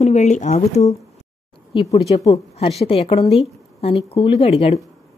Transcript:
వెళ్ళి ఆగుతూ, ఇప్పుడు చెప్పు, హర్షిత ఎక్కడుంది అని కూలుగా అడిగాడు.